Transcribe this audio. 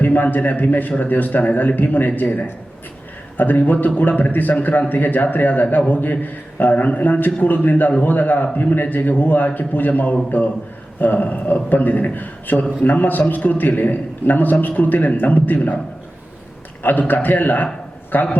ಭೀಮಾಂಜನೇಯ ಭೀಮೇಶ್ವರ ದೇವಸ್ಥಾನ ಇದೆ, ಅಲ್ಲಿ ಭೀಮನ ಹೆಜ್ಜೆ ಇದೆ. ಅದನ್ನು ಇವತ್ತು ಕೂಡ ಪ್ರತಿ ಸಂಕ್ರಾಂತಿಗೆ ಜಾತ್ರೆ ಆದಾಗ ಹೋಗಿ, ನಾನು ಚಿಕ್ಕ ಹುಡುಗನಿಂದ ಅಲ್ಲಿ ಹೋದಾಗ ಆ ಭೀಮನ ಹೆಜ್ಜೆಗೆ ಹೂವು ಹಾಕಿ ಪೂಜೆ ಮಾಡಿಬಿಟ್ಟು ಬಂದಿದ್ದೀನಿ. ಸೊ ನಮ್ಮ ಸಂಸ್ಕೃತಿಯಲ್ಲಿ ನಂಬ್ತೀವಿ ನಾವು. ಅದು ಕಥೆ ಅಲ್ಲ, ಕಾಲ್ಪನಿಕ.